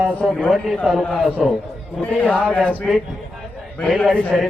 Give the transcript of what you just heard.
असो, भिवंडी तालुका असो, कुठेही हा व्यासपीठ बैलगाडी शर्यत.